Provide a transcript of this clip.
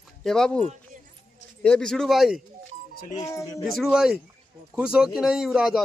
ए बाबू, ए विष्णु भाई, विष्णु भाई खुश हो कि नहीं युवराज?